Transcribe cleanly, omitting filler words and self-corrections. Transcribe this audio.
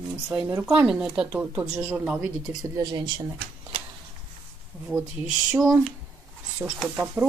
Своими руками, но это тот же журнал, видите, все для женщины. Вот еще все, что попробовать.